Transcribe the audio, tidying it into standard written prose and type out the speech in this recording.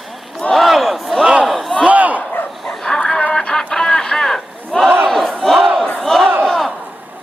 Слава! Слава! Слава! Шухевичу тричі! Слава! Слава! Слава!